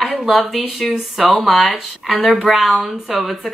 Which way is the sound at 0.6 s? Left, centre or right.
Centre.